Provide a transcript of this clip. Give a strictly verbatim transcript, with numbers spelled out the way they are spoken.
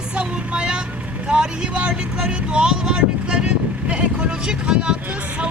Savunmaya, tarihi varlıkları, doğal varlıkları ve ekolojik hayatı savunmaya.